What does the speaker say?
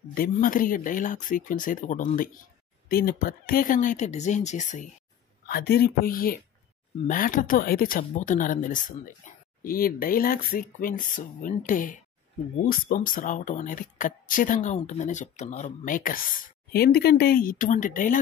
దిమ్మ తిరిగే dialogue sequence అయితే ఒకటి ఉంది. దీన్ని ప్రత్యేకంగా అయితే డిజైన్ చేసి అదిరిపోయే మ్యాటర్తో అయితే చెప్పబోతున్నారని తెలుస్తుంది. ఈ డైలాగ్ సీక్వెన్స్ వింటే గూస్ బంప్స్ రావటం అనేది ఖచ్చితంగా ఉంటుందని చెప్తున్నారు మేకర్స్. ఎందుకంటే ఇటువంటి డైలాగ్